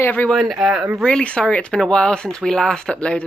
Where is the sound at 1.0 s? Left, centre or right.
Centre.